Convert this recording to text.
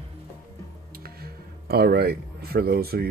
All right, for those of you